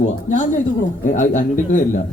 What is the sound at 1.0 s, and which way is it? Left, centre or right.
Speech, left.